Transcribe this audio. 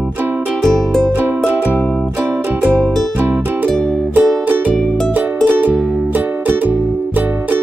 (no speech)